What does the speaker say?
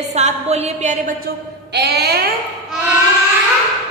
साथ बोलिए प्यारे बच्चों। ए।